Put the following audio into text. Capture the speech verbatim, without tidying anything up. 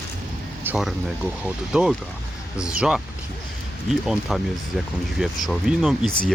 Czarnego hot doga z Żabki. I on tam jest z jakąś wieprzowiną i z.